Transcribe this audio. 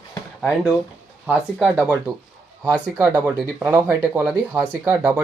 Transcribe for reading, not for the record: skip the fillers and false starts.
And Hasika 22, Hasika 22, ఇది Pranav hitech వాళ్ళది. హాసికా.